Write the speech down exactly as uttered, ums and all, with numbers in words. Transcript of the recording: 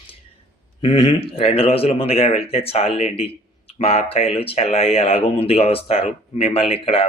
రెండు రోజుల ముందుగా వెళ్తే చాలులేండి. మా అక్కయ్యలు చెల్లాయి ఎలాగో ముందుగా వస్తారు. మిమ్మల్ని ఇక్కడ.